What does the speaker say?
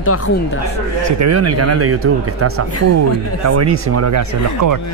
Todas juntas. Si te veo en el canal de YouTube que estás a full, está buenísimo lo que haces, los covers.